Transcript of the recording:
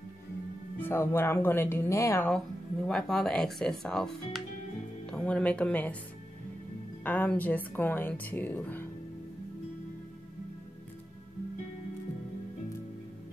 So what I'm going to do now, let me wipe all the excess off. Don't want to make a mess. I'm just going to